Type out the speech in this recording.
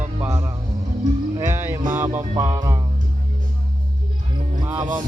Parang. Ayan, yung mahabang parang. Mahabang.